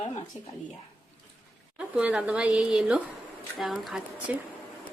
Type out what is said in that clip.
মাছের কালিয়া। তোমার দাদাভাই এই এলো, এখন খাচ্ছে।